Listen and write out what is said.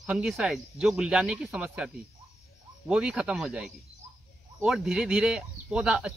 Fungicide जो गुल्लाने की समस्या थी वो भी खत्म हो जाएगी और धीरे धीरे पौधा।